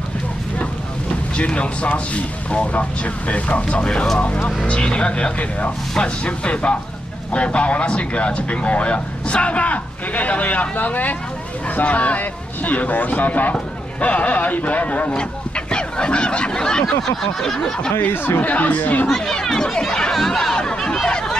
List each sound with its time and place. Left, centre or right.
1.3 s speech: left
17.0 s a sound: centre
17.6 s speech: centre
18.1 s speech: left
18.4 s speech: left
19.0 s a sound: centre
19.3 s chatter: centre